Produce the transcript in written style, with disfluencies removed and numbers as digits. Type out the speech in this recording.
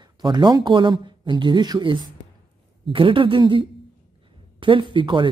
For long column, when the ratio is greater than the 12, we call it.